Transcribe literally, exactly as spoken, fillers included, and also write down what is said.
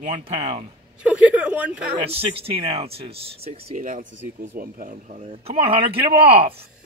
One pound. You'll give it one pound. That's sixteen ounces. sixteen ounces equals one pound, Hunter. Come on, Hunter, get him off.